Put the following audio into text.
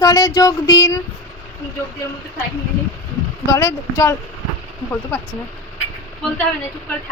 দলে যোগ দিন। যোগ দেওয়ার মতো টাইম নেই। দলে জল বলতে পারছি না। বলতে হবে না, চুপ করে।